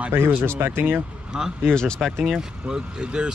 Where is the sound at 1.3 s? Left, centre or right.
Centre.